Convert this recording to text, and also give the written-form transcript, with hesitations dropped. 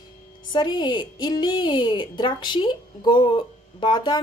ಸರಿ, ಇಲ್ಲಿ ದ್ರಾಕ್ಷಿ, ಬಾದಾಮಿ.